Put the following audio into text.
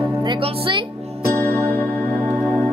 Re con si.